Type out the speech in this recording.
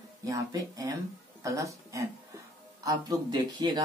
यहाँ पे m plus N। आप लोग देखिएगा।